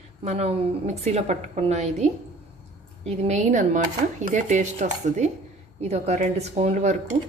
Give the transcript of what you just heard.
మనం మిక్సీలో పట్టుకున్న ఇది మెయిన్ అనమాట. ఇదే టేస్ట్ వస్తుంది. ఇది ఒక 2 స్పూన్ల వరకు.